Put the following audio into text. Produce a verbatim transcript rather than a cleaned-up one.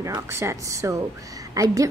Ragnarok sets, so I didn't.